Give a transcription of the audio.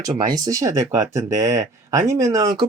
좀 많이 쓰셔야 될 것 같은데, 아니면은 그